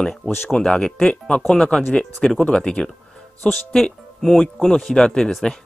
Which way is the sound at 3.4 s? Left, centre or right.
Centre.